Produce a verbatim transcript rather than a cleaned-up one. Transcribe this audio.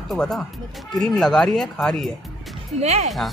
तो बता, क्रीम लगा रही है खा रही है? मैं? हाँ।